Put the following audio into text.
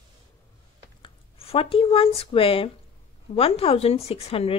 41 square 1600.